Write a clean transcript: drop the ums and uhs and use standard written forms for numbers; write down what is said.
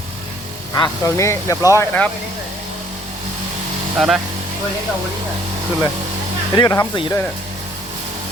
อ่ะตรงนี้เรียบร้อยนะครับ ได้ไหม ขึ้นเลย อันนี้ก็ทำสีด้วยเนี่ย